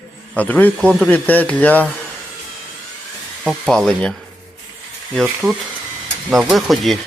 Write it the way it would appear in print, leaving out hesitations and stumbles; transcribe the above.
А другий контур йде для опалення. І отут на виході.